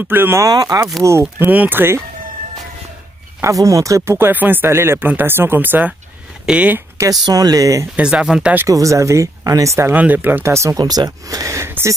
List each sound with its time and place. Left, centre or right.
0.1 s speech: right
0.4 s speech: right
1.4 s speech: right
3.4 s speech: right
4.3 s speech: right
6.4 s speech: centre
7.2 s speech: right
7.9 s speech: centre
8.6 s speech: right
9.9 s speech: right
10.4 s speech: right
10.8 s speech: right